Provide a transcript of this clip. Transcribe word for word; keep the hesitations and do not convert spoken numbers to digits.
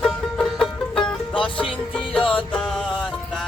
দশ ইঞ্চি দশ।